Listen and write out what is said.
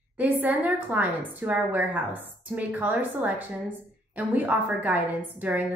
They send their clients to our warehouse to make color selections, and we offer guidance during the